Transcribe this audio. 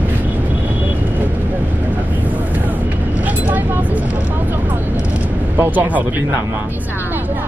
一包一包是什么？包装好的那个？包装好的槟榔吗？槟榔。